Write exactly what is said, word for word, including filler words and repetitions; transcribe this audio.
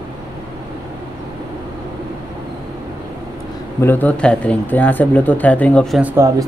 Bluetooth tethering, तो यहाँ से Bluetooth tethering options को आप इस